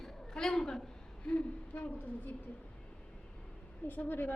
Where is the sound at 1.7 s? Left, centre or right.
Left.